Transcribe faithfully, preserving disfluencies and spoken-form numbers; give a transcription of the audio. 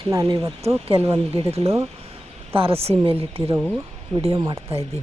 ನಾನಿವತ್ತು ಕೆಲವೊಂದು ಗಿಡಗಳು ತಾರಸಿ ಮೇಲಿಟ್ಟಿರೋವು ವಿಡಿಯೋ ಮಾಡ್ತಾಯಿದ್ದೀನಿ.